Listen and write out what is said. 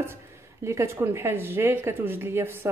اللي كتكون بحال الجيل كتوجد ليا في.